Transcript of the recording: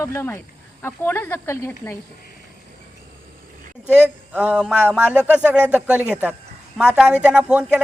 Problem आहेत, कोणच दखल घेत नाही इथे. त्यांचे मालकच सगळ्या दखल घेतात. मग आता आम्ही त्यांना फोन केला.